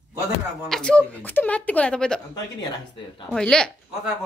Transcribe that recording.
आछु कस्तो मात्तिको होला तपाईँ त। अहिले।